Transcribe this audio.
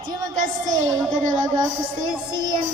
Terima kasih. Itu adalah lagu aku Stacy.